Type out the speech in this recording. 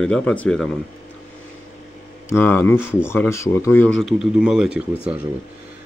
Да, по цветам он? А, ну фу, хорошо. А то я уже тут и думал этих высаживать.